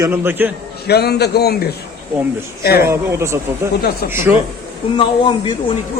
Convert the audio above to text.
Yanındaki Yanındaki 11. 11. Şu Evet. abi o da satıldı. Bu da satıldı. Şu Bunlar 11, 12,